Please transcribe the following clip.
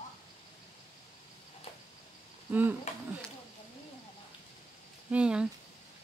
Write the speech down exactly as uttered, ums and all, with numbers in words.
อืม แม่หยัง